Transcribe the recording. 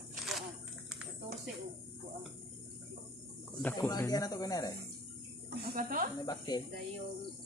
Kuan. 14 og kuan. Dako na. Na to kanere. Apa to? May bakit. Dayong.